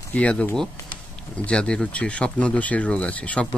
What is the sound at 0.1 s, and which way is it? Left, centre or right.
Speech, left.